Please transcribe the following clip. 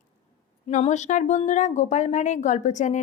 নমস্কার বন্ধুরা, গোপাল ভাঁড়ের গল্প চ্যানেল।